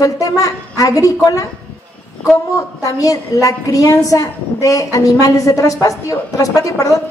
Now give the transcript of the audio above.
El tema agrícola como también la crianza de animales de traspatio,